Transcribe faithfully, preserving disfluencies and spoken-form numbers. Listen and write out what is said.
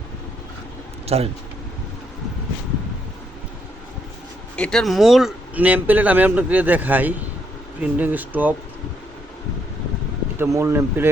ছাড়েন। এটার মূল নেম প্লেট আমি আপনাকে দেখাই, প্রিন্টিং স্টপ, এটা মূল নেম প্লেট।